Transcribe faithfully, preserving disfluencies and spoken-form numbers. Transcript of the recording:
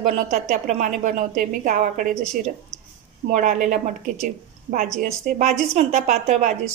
बनवतात त्याप्रमाणे बनवते मी. गावाकडे जशी मोड आलेल्या मटकीची भाजी असते, भाजीच म्हणतात, पातळ भाजी.